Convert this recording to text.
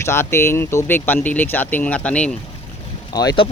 Sa ating tubig, pandilig sa ating mga tanim. O, ito.